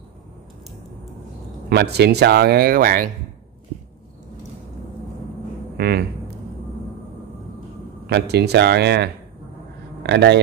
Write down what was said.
Mạch xịn sò nha các bạn. Mạch xịn sò nha. Ở đây.